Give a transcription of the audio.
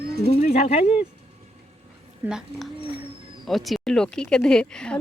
গুগলি ঝাল খাইছিস? না, ও লক্ষ্মীকে দে।